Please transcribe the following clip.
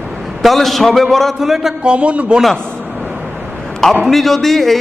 তাহলে শবে বরাত হলো একটা কমন বোনাস। আপনি যদি এই